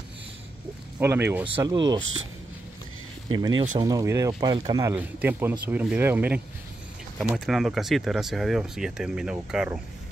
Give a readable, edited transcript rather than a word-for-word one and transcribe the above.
Hola amigos, saludos. Bienvenidos a un nuevo video para el canal. Tiempo de no subir un video, miren. Estamos estrenando casita, gracias a Dios. Y este es mi nuevo carro.